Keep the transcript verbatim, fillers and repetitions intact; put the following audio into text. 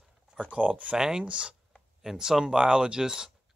are called fangs, and some biologists